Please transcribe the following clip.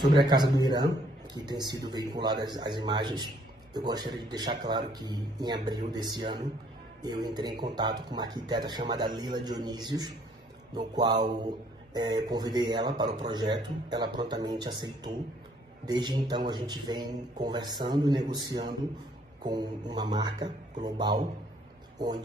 Sobre a Casa do Irã, que tem sido veiculadas as imagens, eu gostaria de deixar claro que em abril desse ano eu entrei em contato com uma arquiteta chamada Lila Dionísios, no qual convidei ela para o projeto, ela prontamente aceitou. Desde então a gente vem conversando e negociando com uma marca global, onde